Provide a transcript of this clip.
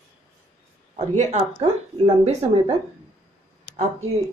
और ये आपका लंबे समय तक आपकी।